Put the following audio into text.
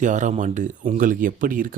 ஆறாம் ஆண்டு உங்களுக்கு எப்படி இருக்க?